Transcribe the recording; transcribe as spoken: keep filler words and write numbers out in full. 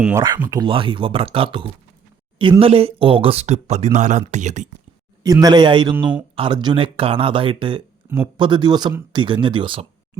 വറഹ്മത്തുള്ളാഹി വബർക്കാത്തുഹു. ഇന്നലെ ഓഗസ്റ്റ് പതിനാലാം തീയതി, ഇന്നലെയായിരുന്നു അർജുനെ കാണാതായിട്ട് മുപ്പത് ദിവസം തികഞ്ഞ ദിവസം.